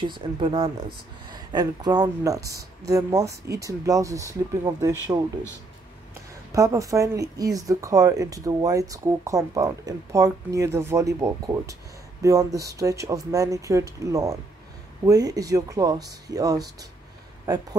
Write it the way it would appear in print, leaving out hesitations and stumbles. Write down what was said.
And bananas and ground nuts, their moth-eaten blouses slipping off their shoulders. Papa finally eased the car into the wide school compound and parked near the volleyball court, beyond the stretch of manicured lawn. "Where is your class?" he asked. I